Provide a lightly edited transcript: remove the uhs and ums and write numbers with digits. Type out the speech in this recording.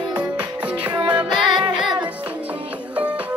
It's true, my bad habits lead to you.